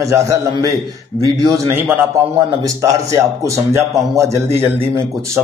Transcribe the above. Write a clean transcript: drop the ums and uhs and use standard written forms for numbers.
ज़्यादा लंबे वीडियोज नहीं बना पाऊंगा, न विस्तार से आपको समझा पाऊंगा, जल्दी जल्दी में कुछ।